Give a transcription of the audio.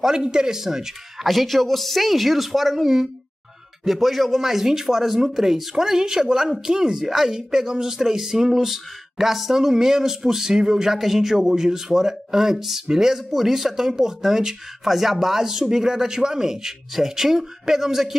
Olha que interessante. A gente jogou 100 giros fora no 1. Depois jogou mais 20 fora no 3. Quando a gente chegou lá no 15, aí pegamos os três símbolos, gastando o menos possível, já que a gente jogou os giros fora antes, beleza? Por isso é tão importante fazer a base subir gradativamente, certinho? Pegamos aqui.